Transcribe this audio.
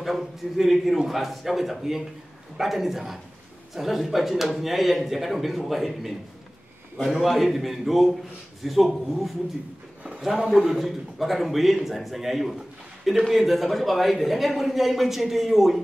Kuti tirerekere uku, asi tichida kuedza kubatanidza vanhu. Saka zvazviri pachena kuti nyaya iyi yakinzi yakatomboendeswa kwaheadman, vanova headman ndo ziso guru futi raMambo Dotito, vakatomboenzanisa nyaya iyoyo. Ende kuenzanisa kwacho kwavaita yanga ingori nyaya imwe chete iyoyi.